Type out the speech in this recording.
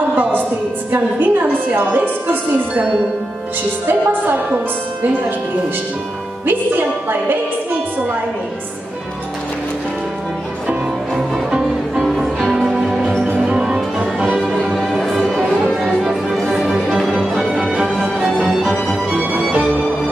Atbalstīts gan finansiāli ekskursijas, gan šis te pasākums vienkārši brīnišķīgi. Visiem lai veiksmīgs un laimīgs!